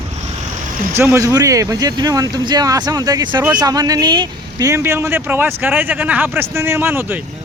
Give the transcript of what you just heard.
तुमचं मजबुरी आहे म्हणजे तुम्ही तुमचे असं म्हणता की सर्वसामान्यांनी PMPLमध्ये प्रवास करायचा का नाही हा प्रश्न निर्माण होतोय.